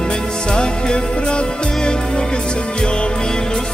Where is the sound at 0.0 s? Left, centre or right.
Left.